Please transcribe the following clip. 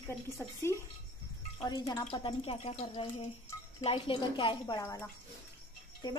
Chicken की सब्जी। और ये जनाब पता नहीं क्या क्या कर रहे हैं, लाइट लेकर के आए हैं बड़ा वाला। टेबल।